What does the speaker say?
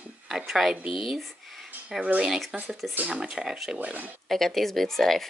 I tried these. They're really inexpensive to see how much I actually wear them. I got these boots that I